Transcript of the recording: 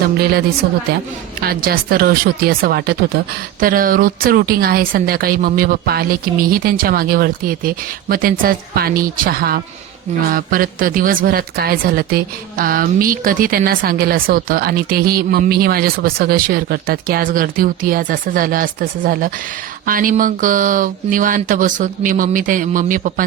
दमलेल्या दिसत होत्या. आज जास्त रश होती असं वाटत होतं. तर रोजचं रुटीन आहे, संध्याकाळी मम्मी पप्पा आले की मीही त्यांच्या मागे वरती येते. मग त्यांचा पाणी, चहा, परत दिवसभरात काय झालं ते मी कधी त्यांना सांगेल असं होतं. आणि तेही मम्मीही माझ्यासोबत सगळं शेअर करतात की आज गर्दी होती, आज असं झालं, आज तसं झालं. आणि मग निवांत बसून मी मम्मी पप्पा.